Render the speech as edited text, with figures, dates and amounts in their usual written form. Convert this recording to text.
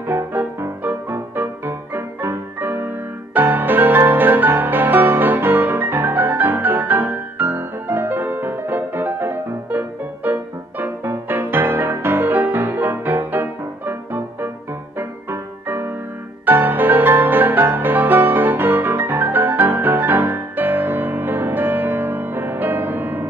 (no speech)